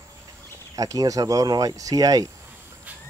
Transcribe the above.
Aquí en El Salvador no hay. Sí hay.